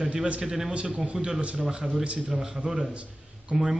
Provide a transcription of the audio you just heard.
Que tenemos el conjunto de los trabajadores y trabajadoras. Como